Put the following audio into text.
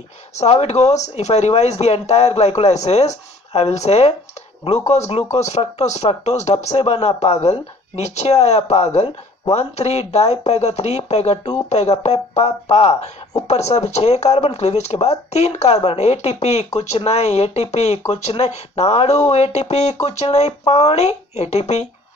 So how it goes? If I revise the entire glycolysis, I will say glucose, glucose, fructose, fructose, ढप से बना पागल, नीचे आया पागल, 1 3 di pega 3 pega 2 pega पे पा पा, ऊपर सब 6 कार्बन, क्लीवेज के बाद 3 कार्बन, एटीपी कुछ नहीं, एटीपी कुछ नहीं, नाड़ू एटीपी कुछ नहीं, पानी एटीपी।